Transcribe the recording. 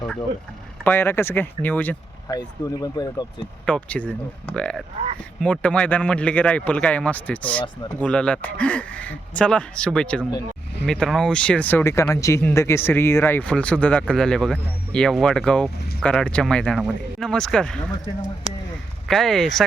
पायरा कसं काय नियोजन? आहेच, दोन्ही पण पहिले टॉपचे. टॉपचेच आहे. बर, मोठं मैदान म्हटलं की रायफल कायम असतेच. हो, असणार. गुलालात. चला, शुभेच्छा तुम्हाला. मित्रांनो, शिरसवडीकरांची हिंद केसरी रायफल सुद्धा दाखल झाले बघा या वडगाव कराडच्या मैदानामध्ये. नमस्कार. नमस्ते नमस्ते. काय?